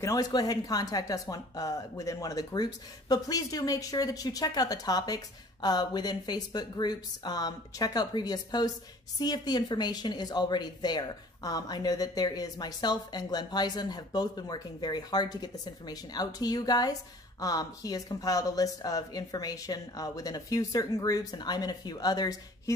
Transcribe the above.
Can always go ahead and contact us within one of the groups, but please do make sure that you check out the topics within Facebook groups, check out previous posts, see if the information is already there. I know that there is myself and Glenn Pison have both been working very hard to get this information out to you guys. He has compiled a list of information within a few certain groups, and I'm in a few others.